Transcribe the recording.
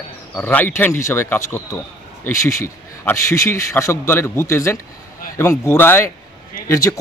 Right hand হিসাবে কাজ করত এই শিশির। আর শিশির শাসক দলের বুথ এজেন্ট এবং গোড়ায় এর যে